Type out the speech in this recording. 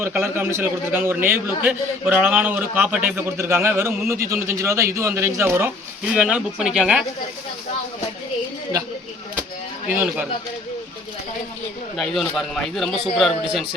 ஒரு கலர் காம்பினேஷனில் கொடுத்துருக்காங்க. ஒரு நேவி ப்ளூக்கு ஒரு அழகான ஒரு காப்பர் டைப்பில் கொடுத்துருக்காங்க. வெறும் 395 ரூபா தான். இது அந்த ரேஞ்ச் தான் வரும். இது வேணாலும் புக் பண்ணிக்கோங்க. இந்தா, இது ஒன்று பாருங்க. இந்தா, இது ஒன்று பாருங்கம்மா. இது ரொம்ப சூப்பராக இருக்கும் டிசைன்ஸ்.